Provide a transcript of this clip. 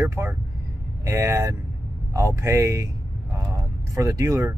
Part, and I'll pay for the dealer.